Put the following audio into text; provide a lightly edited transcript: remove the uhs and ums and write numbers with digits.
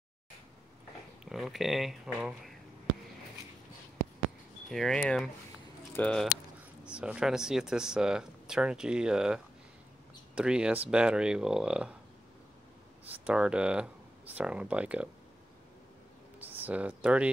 Okay, well, here I am. So I'm trying to see if this Turnigy 3S battery will start my bike up. It's 30